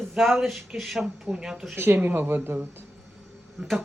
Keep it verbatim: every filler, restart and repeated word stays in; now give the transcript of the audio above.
Залишки шампуня. То що Чим його видалити? Ну, так.